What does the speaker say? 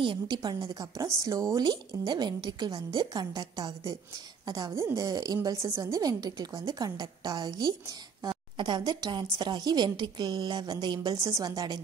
Empty பண்ணதுக்கப்புறம் slowly இந்த ventricle வந்து கண்டக்ட் ஆகுது. அதாவது இந்த இம்பல்சஸ் வந்து வென்ட்ரிக்கிளுக்கு வந்து கண்டக்ட் ஆகி, அதாவது டிரான்ஸ்ஃபர் ஆகி வென்ட்ரிக்கிளில் வந்து இம்பல்சஸ் வந்து அடைந்து.